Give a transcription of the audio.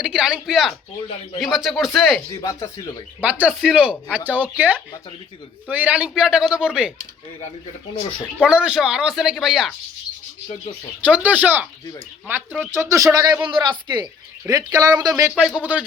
এটা কি running pair? Full running ভাই। ডিম বাচ্চা করছে? জি, বাচ্চা ছিল ভাই। বাচ্চা ছিল, আচ্ছা ওকে। বাচ্চাটা বিক্রি করে দিচ্ছি। তো এই রানিং পেয়ারটা কত পড়বে? এই রানিং পেয়ারটা 1500। 1500। আরো আছে নাকি ভাইয়া? 1400। 1400। জি ভাই। মাত্র 1400 টাকায় বন্ধুরা আজকে রেড কালারের মধ্যে মেঘপাই কবুতর।